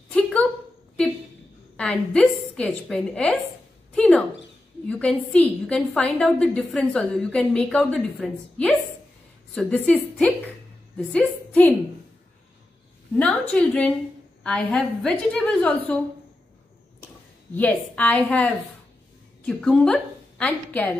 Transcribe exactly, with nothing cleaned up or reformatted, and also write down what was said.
Thicker tip and this sketch pen is thinner. You can see, you can find out the difference also. You can make out the difference. Yes. So this is thick, this is thin. Now children, I have vegetables also. Yes, I have cucumber and carrot.